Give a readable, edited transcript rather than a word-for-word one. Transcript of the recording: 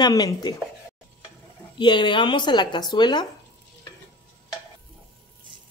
Finamente. Y agregamos a la cazuela.